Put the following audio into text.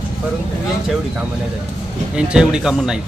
परंतु यांच्या एवढी कामं नाही झाली. यांच्या एवढी कामं नाहीत.